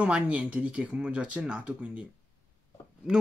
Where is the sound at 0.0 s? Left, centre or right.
Right.